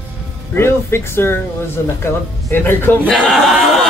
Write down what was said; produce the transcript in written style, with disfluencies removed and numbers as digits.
Real Fixer was an account in our company.